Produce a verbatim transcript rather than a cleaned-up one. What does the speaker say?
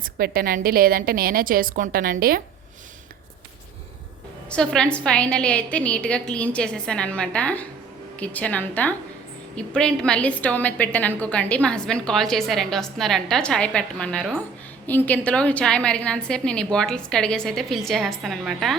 పెట్టానండి, లేదంటే నేనే చేసుకుంటానండి. So friends, finally అయితే నీట్గా క్లీన్ చేసేసాను అనమాట కిచెన్ అంతా. ఇప్పుడేంటి మళ్ళీ స్టవ్ మీద పెట్టాను అనుకోకండి, మా హస్బెండ్ కాల్ చేశారండి, వస్తున్నారంట, చాయ్ పెట్టమన్నారు. ఇంకెంతలో చాయ్ మరిగినంతసేపు నేను ఈ బాటిల్స్ కడిగేసి అయితే ఫిల్ చేసేస్తాను అనమాట.